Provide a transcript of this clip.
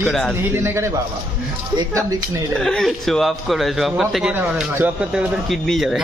করে আসছি। नहीं लेने का रे बाबा, एकदम रिस्क नहीं लेने। শো অফ করবে, শো অফ করতে গিয়ে, শো অফ করতে গেলে তোর কিডনি যাবে।